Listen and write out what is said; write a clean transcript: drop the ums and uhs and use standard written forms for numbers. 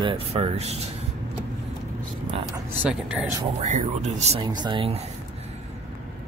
That first. My second transformer here will do the same thing.